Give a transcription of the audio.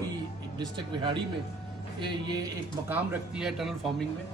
District Vehari में ये एक मकाम रखती है टनल फार्मिंग में।